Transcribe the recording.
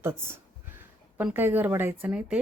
पण काही गडबडायचं नाही ते.